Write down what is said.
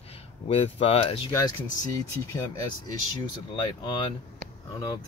With, as you guys can see, TPMS issues with the light on. I don't know if